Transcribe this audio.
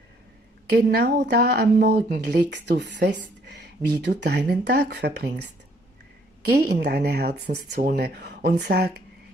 Genau da am Morgen legst du fest, wie du deinen Tag verbringst. Geh in deine Herzenszone und sag,